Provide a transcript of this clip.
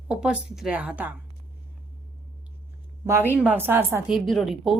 ઉપસ્થિત રહ્યા હતા. ભાવિન ભાવસાર સાથે બ્યુરો રિપોર્ટ.